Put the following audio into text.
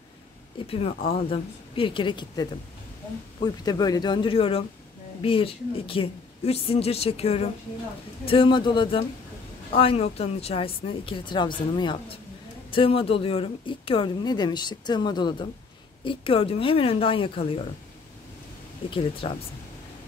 İpimi aldım. Bir kere kilitledim. Bu ipi de böyle döndürüyorum. 1, 2, 3 zincir çekiyorum. Tığıma doladım. Aynı noktanın içerisine ikili trabzanımı yaptım. Tığıma doluyorum. İlk gördüğüm ne demiştik? Tığıma doladım. İlk gördüğüm hemen önden yakalıyorum. İkili trabzan.